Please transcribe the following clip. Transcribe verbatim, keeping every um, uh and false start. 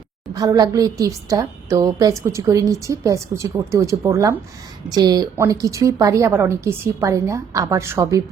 ভালো লাগলো এই টিপসটা। তো পেঁয়াজ কুচি করে নিচ্ছি। পেঁয়াজ কুচি করতে হচ্ছে বললাম যে অনেক কিছুই পারি, আবার অনেক কিছুই পারি না, আবার সবই।